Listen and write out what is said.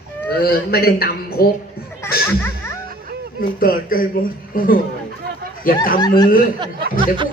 เออ ไม่ได้ตำครก น้ำตาใกล้หมด โอ้โห อย่ากำมือ เดี๋ยวกู